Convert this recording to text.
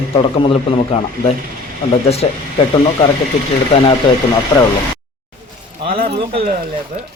തുടക്കം മുതൽ ഇപ്പോൾ നമുക്ക് കാണാം. ദേ കണ്ടോ, ജസ്റ്റ് കെട്ടുന്നു, കറക്റ്റ് ചുറ്റിയെടുത്ത് അതിനകത്ത് വെക്കുന്നു, അത്രേ ഉള്ളൂ. All are local labor.